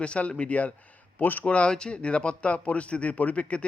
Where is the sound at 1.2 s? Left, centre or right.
Left.